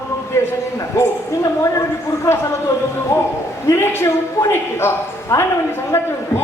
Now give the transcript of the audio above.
ಉದ್ದೇಶ ನಿನ್ನ. ನಿನ್ನ ಮೋನೆಯಲ್ಲಿ ಪುರ್ಕಾಸನ ತೋಜೊಂದು ನಿರೀಕ್ಷೆ ಉಪ್ಪು ನಿಕ್ಕಿ. ಆನ ಒಂದು ಸಂಗತಿ ಉಂಟು.